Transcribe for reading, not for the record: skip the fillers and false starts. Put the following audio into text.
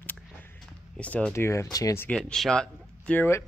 You still do have a chance of getting shot through it.